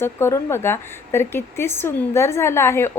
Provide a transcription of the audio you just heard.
करून बघा तर किती सुंदर झालं आहे.